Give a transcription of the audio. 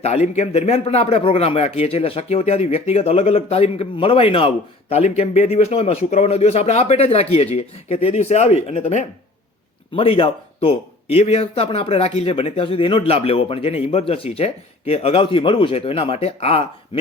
તાલીમ કેમ્પ દરમિયાન પણ આપણે પ્રોગ્રામ રાખીએ છીએ, એટલે શક્ય હોય ત્યાંથી વ્યક્તિગત અલગ અલગ તાલીમ કેમ્પ મળવાય ન આવું. તાલીમ કેમ્પ 2 દિવસનો હોય, એમાં શુક્રવારનો દિવસ આપણે આ પેટે જ રાખીએ છીએ કે તે દિવસે આવી અને તમે મળી જાઓ, તો એ વ્યવસ્થા પણ આપણે રાખી છે. બને ત્યાં સુધી એનો જ લાભ લેવો, પણ જેને ઇમરજન્સી છે કે અગાઉથી મળવું છે તો એના માટે આ.